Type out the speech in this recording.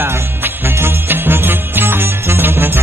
(no speech)